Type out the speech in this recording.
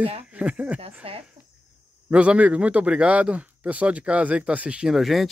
Dá certo. Meus amigos, muito obrigado. Pessoal de casa aí que está assistindo a gente.